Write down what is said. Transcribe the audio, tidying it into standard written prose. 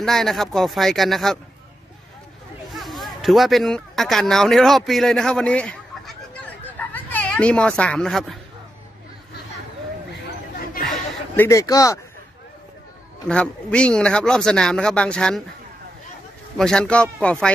ได้นะครับ ก่อไฟกันนะครับ ถือว่าเป็นอากาศหนาวในรอบปีเลยนะครับ วันนี้ นี่ม.3 นะครับ เด็กๆก็นะครับ วิ่งนะครับ รอบสนามนะครับ บางชั้นก็ก่อไฟ